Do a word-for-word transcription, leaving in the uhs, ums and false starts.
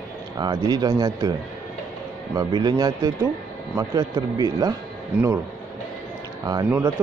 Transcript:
Ha, jadi dah nyata. Bila nyata tu, maka terbitlah nur. Ha, nur tu.